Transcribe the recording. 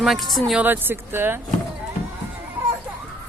Için yola çıktı.